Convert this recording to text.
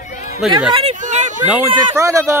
Look at that. No one's in front of